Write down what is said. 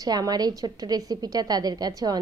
আমার এই ছোট্ট রেসিপিটা তাদের কাছে।